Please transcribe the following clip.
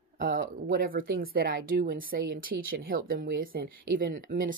Whatever things that I do and say and teach and help them with, and even minister.